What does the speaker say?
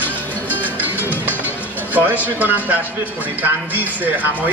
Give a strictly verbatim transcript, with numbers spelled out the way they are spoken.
خواهش می‌کنم تشویق کنید. تندیس.